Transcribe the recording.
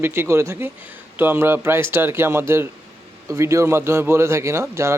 বিক্রি করে থাকি। তো আমরা প্রাইসটা আর কি আমাদের ভিডিওর মাধ্যমে বলে থাকি না। যারা